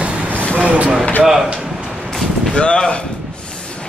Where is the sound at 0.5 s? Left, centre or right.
Right.